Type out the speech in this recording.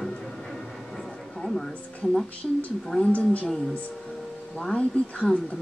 Palmer's connection to Brandon James. Why become the